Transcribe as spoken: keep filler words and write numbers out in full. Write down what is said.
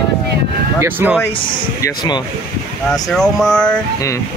Ma'am Guess mo. Joyce, Guess mo. uh, Sir Omar, Mm.